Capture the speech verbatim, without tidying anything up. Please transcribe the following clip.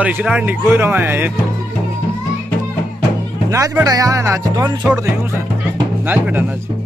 और इस रानी कोई रवा है। नाच बेटा यहाँ नाच, दोनों छोड़ दे यूं से नाच बेटा नाच।